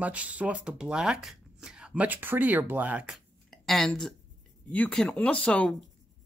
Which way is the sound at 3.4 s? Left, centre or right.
Centre.